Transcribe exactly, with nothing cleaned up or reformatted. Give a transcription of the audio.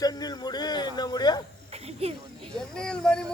சென்னில் முடி, என்ன முடி? சென்னையில் மணி.